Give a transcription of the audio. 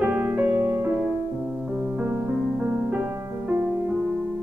(no speech)